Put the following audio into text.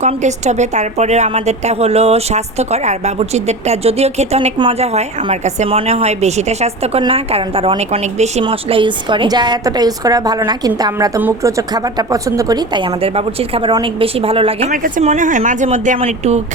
কম test হবে। তারপরে আমাদেরটা হলো স্বাস্থ্যকর, আর বাবুর্চিদেরটা যদিও খেতে অনেক মজা হয়, আমার কাছে মনে হয় বেশিটা স্বাস্থ্যকর না, কারণ তারা অনেক অনেক বেশি মশলা ইউজ করে, যা এতটা ইউজ করা ভালো না। কিন্তু আমরা তো মুখরোচক খাবারটা পছন্দ করি, তাই আমাদের বাবুর্চির খাবার অনেক বেশি ভালো লাগে। আমার কাছে মনে হয় মাঝে মধ্যে এমন একটু।